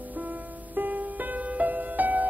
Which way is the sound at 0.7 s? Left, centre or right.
Right.